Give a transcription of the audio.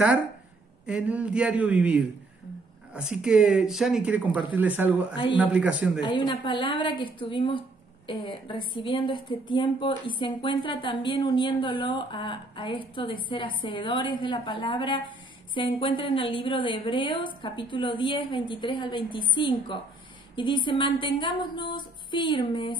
En el diario vivir. Así que Yani quiere compartirles algo, una aplicación de esto. Hay una palabra que estuvimos recibiendo este tiempo y se encuentra también uniéndolo a esto de ser hacedores de la palabra. Se encuentra en el libro de Hebreos, capítulo 10, 23 al 25. Y dice: mantengámonos firmes.